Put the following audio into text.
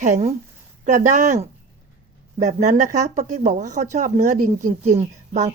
ข็งกระด้าง แบบนั้นนะคะป้ากิ๊กบอกว่าเขาชอบเนื้อดินจริง ๆ บาง